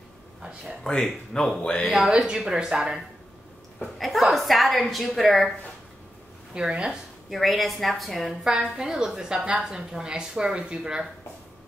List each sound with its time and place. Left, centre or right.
0.8 s speech: centre
1.6 s speech: left
2.0 s a woman's voice: centre
3.8 s a woman's voice: centre
6.5 s a woman's voice: centre
7.2 s a woman's voice: centre
8.5 s a woman's voice: centre